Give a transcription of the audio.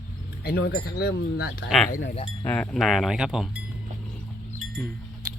ไอ้นนท์ก็ชักเริ่มหน้าตาไหลหน่อยละ หนาหน่อยครับผม